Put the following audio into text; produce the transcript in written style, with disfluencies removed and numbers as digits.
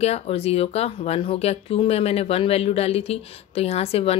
गया और 0 का 1 हो गया। क्यू में मैंने 1 वैल्यू डाली थी तो यहाँ से 1।